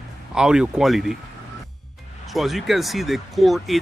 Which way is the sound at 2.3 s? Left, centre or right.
Centre.